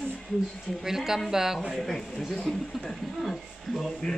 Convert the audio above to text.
Welcome back.